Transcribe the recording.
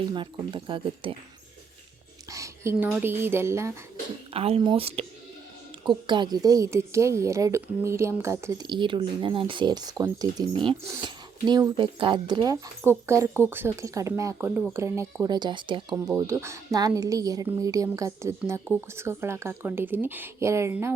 ಮಾಡ್ಕೊಬೇಕಾಗುತ್ತೆ. ಈಗ ನೋಡಿ, ಇದೆಲ್ಲ ಆಲ್ಮೋಸ್ಟ್ ಕುಕ್ಕಾಗಿದೆ. ಇದಕ್ಕೆ 2 ಮೀಡಿಯಮ್ ಗಾತ್ರದ ಈರುಳ್ಳಿನ ನಾನು ಸೇರಿಸ್ಕೊತಿದ್ದೀನಿ. ನೀವು ಬೇಕಾದರೆ ಕುಕ್ಕರ್ ಕೂಗ್ಸೋಕೆ ಕಡಿಮೆ ಹಾಕ್ಕೊಂಡು ಒಗ್ಗರಣೆ ಕೂಡ ಜಾಸ್ತಿ ಹಾಕ್ಕೊಬೋದು. ನಾನಿಲ್ಲಿ 2 ಮೀಡಿಯಮ್ ಗಾತ್ರದನ್ನ ಕೂಗಿಸ್ಕೊಳಕ್ಕೆ ಹಾಕ್ಕೊಂಡಿದ್ದೀನಿ, 2ನ್ನ.